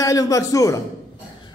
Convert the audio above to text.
ألف مكسورة.